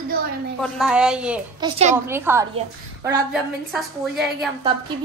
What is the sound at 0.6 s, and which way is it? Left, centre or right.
A woman's voice, centre.